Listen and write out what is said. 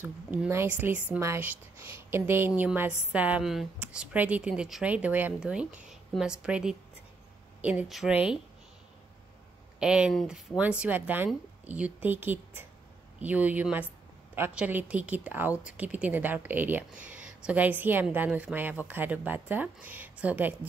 Nicely smashed, and then you must spread it in the tray the way I'm doing. You must spread it in the tray, and once you are done, you take it, you must actually take it out, keep it in the dark area. So guys, here I'm done with my avocado butter. So guys,